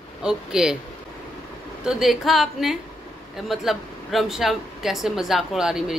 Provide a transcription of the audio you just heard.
Okay, तो देखा आपने, मतलब रमशा कैसे मजाक उड़ा रही मेरी।